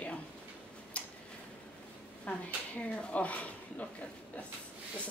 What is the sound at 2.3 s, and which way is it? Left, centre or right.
Speech, left.